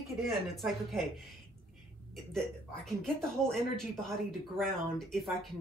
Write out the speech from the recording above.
It in. It's like, okay, I can get the whole energy body to ground if I can.